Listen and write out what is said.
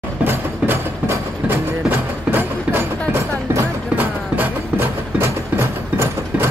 And then, ay, italtal na. Grabe.